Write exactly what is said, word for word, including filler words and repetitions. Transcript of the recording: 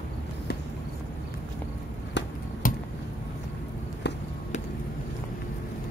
(no speech)